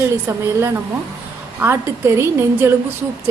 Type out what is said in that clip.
சமையலில் நம்ம ஆட்டுக்கறி நெஞ்செலும்பு சூப்.